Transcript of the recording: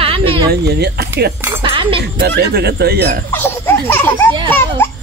Nyiam niag aib. Koj teb tus koj tuaj yom.